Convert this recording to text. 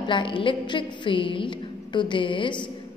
Apply electric field to this.